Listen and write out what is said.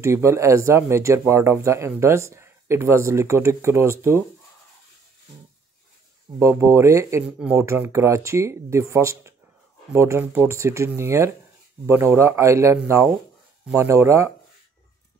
As a major part of the Indus. It was located close to Babore in modern Karachi, the first modern port city near Banora Island, now Manora.